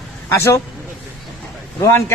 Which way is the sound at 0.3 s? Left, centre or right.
Left.